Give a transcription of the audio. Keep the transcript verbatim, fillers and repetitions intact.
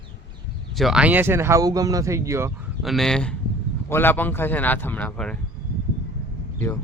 જો અહીંયા છે ને હાવ ઉગમણો થઈ ગયો અને ઓલા પંખા છે ને આથમણા ફરે. જો.